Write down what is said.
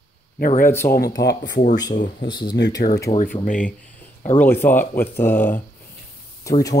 Never had solvent pop before, so this is new territory for me. I really thought with 320.